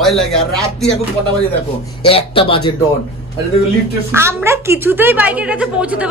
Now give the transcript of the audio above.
ভয় লাগে। আর রাত্রি এখন কটা বাজে দেখো, 1টা বাজে ডট। আর দেখো লিফটের আমরা কিছুতেই বাইকের কাছে পৌঁছতে।